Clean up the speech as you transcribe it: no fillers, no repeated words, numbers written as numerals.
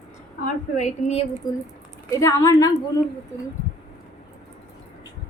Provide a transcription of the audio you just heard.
আমার ফেভারিট মেয়ে পুতুল, এটা আমার নাম বনুর পুতুল।